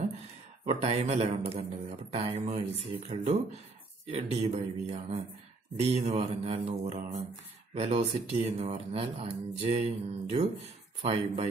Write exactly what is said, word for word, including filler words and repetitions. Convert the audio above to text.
അപ്പോൾ ടൈമല്ലേ കണ്ടെത്തേണ്ടത്? അപ്പോൾ time is equal to D by V ആണ്. ഡി എന്ന് പറഞ്ഞാൽ നൂറാണ്. വെലോസിറ്റി എന്ന് പറഞ്ഞാൽ അഞ്ച് into five by.